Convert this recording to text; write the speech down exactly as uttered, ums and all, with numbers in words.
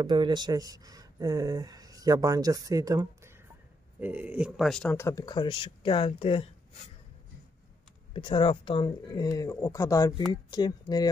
Böyle şey e, yabancısıydım. E, ilk baştan tabii karışık geldi. Bir taraftan e, o kadar büyük ki nereye